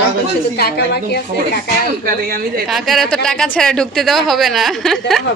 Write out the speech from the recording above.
শুধু কাকা বাকি আছে, কাকা। কাকারা তো টাকা ছাড়া ঢুকতে দেওয়া হবে না।